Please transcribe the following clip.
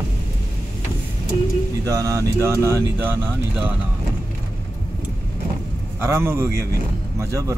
ನಿಧಾನ ನಿಧಾನ ನಿಧಾನ ನಿಧಾನ, ಆರಾಮಾಗಿ ಹೋಗಿ ಅವಿ, ಮಜಾ.